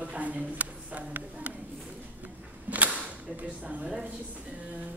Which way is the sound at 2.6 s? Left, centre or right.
Right.